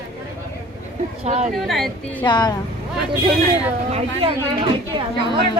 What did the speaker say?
शाळा.